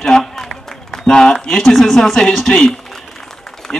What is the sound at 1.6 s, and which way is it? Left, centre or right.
Speech, centre.